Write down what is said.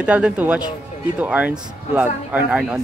Tell them to watch Tito Arn's vlog, Arn Arn on.